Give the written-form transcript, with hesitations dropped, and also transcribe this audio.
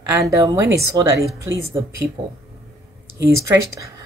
And when he saw that it pleased the people, he stretched